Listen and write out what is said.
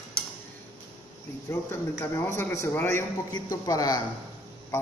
Y creo que también vamos a reservar ahí un poquito para